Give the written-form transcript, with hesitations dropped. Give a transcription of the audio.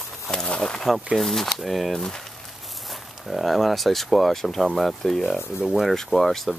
Pumpkins and when I say squash, I'm talking about the winter squash, the